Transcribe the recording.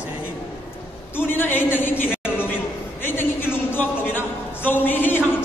Hi. Tuni-in ah ei teng i kihel loin, ei teng i kilungtuak loin ah Zomi hi hang.